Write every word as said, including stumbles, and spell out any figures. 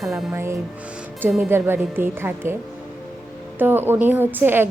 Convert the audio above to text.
খালাম্মা এই জমিদার বাড়িতেই থাকে। তো উনি হচ্ছে এক।